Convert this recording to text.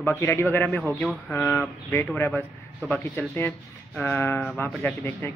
बाकी रेडी वगैरह मैं हो गया हूँ, वेट हो रहा है बस। तो बाकी चलते हैं वहाँ पर जाके देखते हैं।